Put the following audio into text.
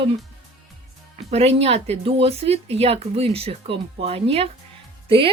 Перейняти досвід, як в інших компаніях, те,